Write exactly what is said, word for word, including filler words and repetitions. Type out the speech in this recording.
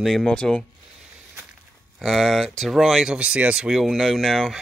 New model. Uh, to ride, obviously, as we all know now,